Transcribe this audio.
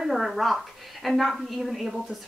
Or a rock and not be even able to